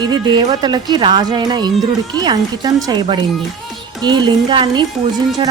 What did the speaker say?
ఇది దేవతలకి రాజైన ఇంద్రుడికి అంకితం చేయబడింది. ఈ లింగాన్ని పూజించడం.